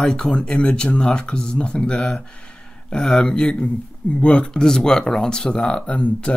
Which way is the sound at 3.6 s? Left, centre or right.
Left.